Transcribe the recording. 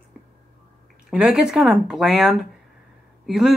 You know, it gets kind of bland. You lose.